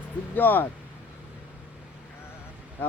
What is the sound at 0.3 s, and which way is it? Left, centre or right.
Speech, left.